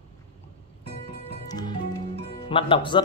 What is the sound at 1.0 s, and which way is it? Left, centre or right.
Music, centre.